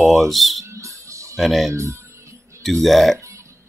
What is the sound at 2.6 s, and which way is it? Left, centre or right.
Speech, centre.